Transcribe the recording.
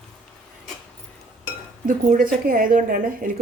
ഇത് കൂഴച്ചക്ക ആയതുകൊണ്ടാണ് എനിക്ക്